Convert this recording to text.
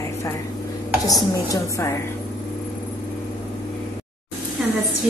Fire, just medium fire. And that's